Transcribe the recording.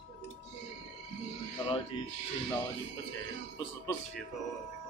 到了就行了，就不去，不是去走那个。